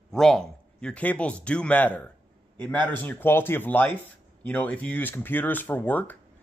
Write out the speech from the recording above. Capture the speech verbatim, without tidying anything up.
Wrong. Your cables do matter. It matters in your quality of life. You know, if you use computers for work.